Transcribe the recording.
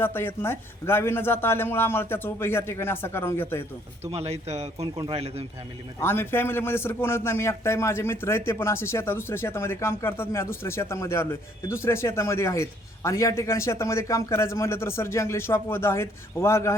जाता येत नाही. गावी न जाता आल्यामुळे आम्हाला त्याचा उपयोग या ठिकाणी असा करून घेता येतो. तुम्हाला इथं कोण कोण राहिले तुम्ही फॅमिलीमध्ये? आम्ही फॅमिलीमध्ये सर कोणच नाही, मी एकटा आहे. माझे मित्र आहेत, ते पण असे दुसऱ्या शेतामध्ये काम करतात. मी दुसऱ्या शेतामध्ये आलोय, ते दुसऱ्या शेतामध्ये आहेत. आणि या ठिकाणी शेतामध्ये काम करायचं म्हटलं तर सर जंगली श्वापद आहेत, वाघ.